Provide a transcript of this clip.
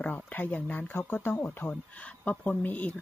รอบ ถ้าอย่างนั้นเขาก็ต้องอดทน ป้าพลมีอีก